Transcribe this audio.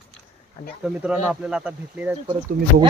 आणि तर मित्रांनो, आपल्याला आता भेटलेले आहेत परत, तुम्ही बघू.